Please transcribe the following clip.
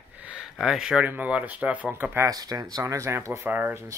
I showed him a lot of stuff on capacitance on his amplifiers and